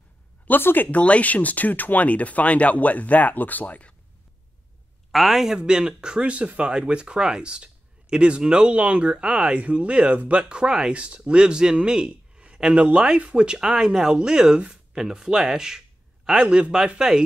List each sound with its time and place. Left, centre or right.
0.6 s speech: left
0.9 s speech: left
5.1 s speech: centre
5.6 s a man's voice: right
13.4 s speech: centre
16.3 s speech: right
17.0 s speech: centre